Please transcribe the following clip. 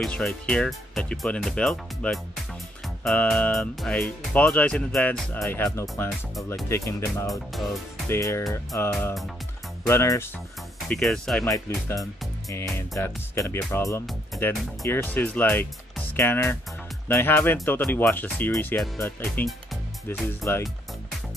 Right here that you put in the belt, but I apologize in advance. I have no plans of like taking them out of their runners because I might lose them and that's gonna be a problem. And then here's his like scanner. Now I haven't totally watched the series yet, but I think this is like